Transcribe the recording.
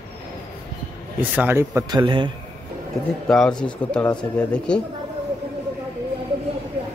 ये सारे पत्थर है, कितने प्यार से इसको तराशा गया। देखिए।